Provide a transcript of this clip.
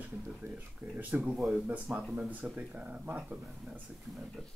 Aiškinti, tai aš taip galvoju, mes matome visą tai, ką matome, ne, sakykime, bet.